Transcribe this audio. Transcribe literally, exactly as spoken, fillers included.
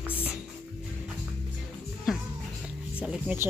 So let me just